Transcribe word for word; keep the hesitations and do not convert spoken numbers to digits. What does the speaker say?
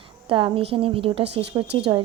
তা আমি এখানে ভিডিওটা শেষ করছি। জয়।